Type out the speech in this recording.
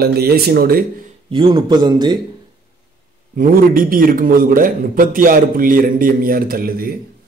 அந்த AC node U30 வந்து 100 dB இருக்கும்போது கூட 36.2 MER தள்ளுது.